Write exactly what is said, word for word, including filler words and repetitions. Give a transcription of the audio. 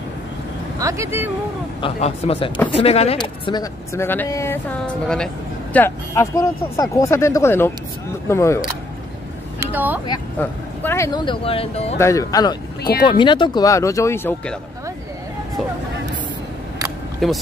開けてもろって。あ、あ、すいません。爪がね、爪が、爪がね、爪がね。じゃあ、あそこのさ、交差点のとこでの飲もうよ。いいと？うん。ここら辺飲んで怒られんと？大丈夫。あの、ここ、港区は路上飲酒 OK だから。あ、マジで？そう。でも。